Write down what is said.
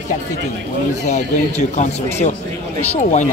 Cat sitting when he's going to a concert. So for sure, why not?